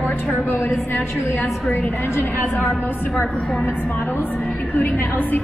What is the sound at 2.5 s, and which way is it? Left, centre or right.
A woman's voice, left.